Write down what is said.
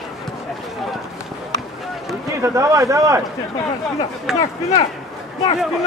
Никита, давай, давай! Спина, Макс, спина! Макс, спина!